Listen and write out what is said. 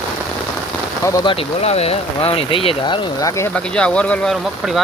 બબાટી બોલાવે, વાવણી થઈ જાય તો સારું લાગે છે. બાકી જો આ ઓરવલ વાળું મગફળી.